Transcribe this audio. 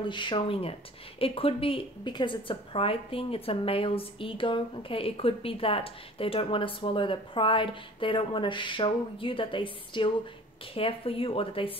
Showing it. It could be because it's a pride thing, it's a male's ego, okay? It could be that they don't want to swallow their pride, they don't want to show you that they still care for you or that they